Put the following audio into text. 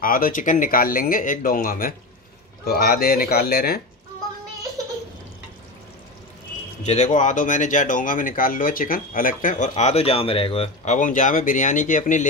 आधो चिकन निकाल लेंगे एक डोंगा में, तो आधे निकाल ले रहे हैं। ये देखो आधो मैंने जा डोंगा में निकाल लो है चिकन अलग पे, और आधो जा में रह गए। अब हम जा में बिरयानी की अपनी।